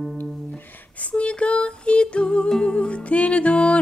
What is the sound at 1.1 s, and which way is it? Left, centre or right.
Music, left.